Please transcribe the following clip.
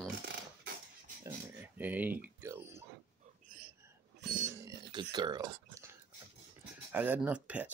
Come here. There you go. Yeah, good girl. I got enough pets.